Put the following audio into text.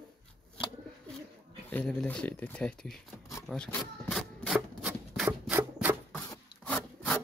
Elə belə şeydir, tək-tük var.